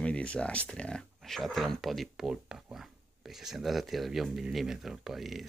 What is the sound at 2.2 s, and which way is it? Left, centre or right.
Speech, centre.